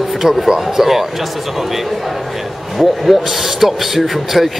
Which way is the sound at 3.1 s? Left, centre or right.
Centre.